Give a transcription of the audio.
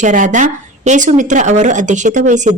ಯೇಸುಮಿತ್ರ ಅವರು ಅಧ್ಯಕ್ಷತೆ ವಹಿಸಿದ್ದರು.